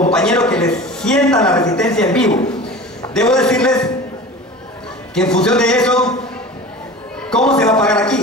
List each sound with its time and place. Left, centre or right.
0.1 s a man's voice: centre
3.2 s a man's voice: centre
5.1 s a man's voice: centre
7.2 s a man's voice: centre